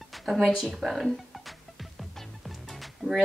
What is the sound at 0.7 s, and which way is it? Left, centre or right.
Music, centre.